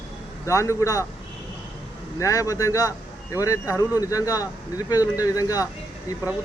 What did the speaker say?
దాన్ని కూడా న్యాయబద్ధంగా ఎవరైతే అర్హులు నిజంగా నిరుపేదలు ఉండే విధంగా ఈ ప్రభుత్వం.